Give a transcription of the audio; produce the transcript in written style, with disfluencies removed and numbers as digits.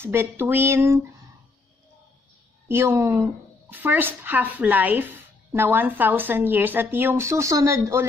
Between yung first half-life na 1,000 years at yung susunod ulit.